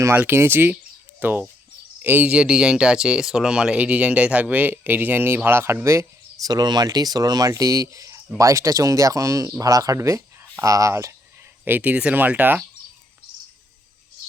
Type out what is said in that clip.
মাল কিনেছি। তো এই যে ডিজাইনটা আছে 16-র মালে, এই ডিজাইনটাই থাকবে, এই ডিজাইন নিয়েই ভাড়া খাটবে 16-র মালটি। 16-র মালটি 22টা চোঙ দিয়ে এখন ভাড়া খাটবে। আর এই 30-এর মালটা।